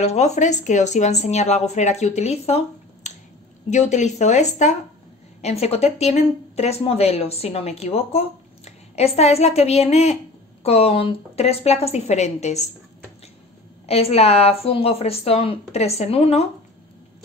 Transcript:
Los gofres, que os iba a enseñar la gofrera que utilizo. Yo utilizo esta. En Cecotec tienen tres modelos, si no me equivoco. Esta es la que viene con tres placas diferentes. Es la Fun Gofrestone 3 en 1.